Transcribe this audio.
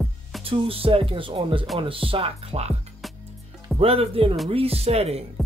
2 seconds on the shot clock, rather than resetting.